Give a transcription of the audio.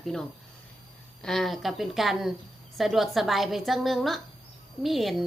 พี่น้อง ก็เป็นการสะดวกสบายไปจังนึงเนาะ มีเห็น